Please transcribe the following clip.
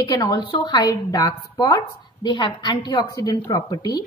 They can also hide dark spots. They have antioxidant property.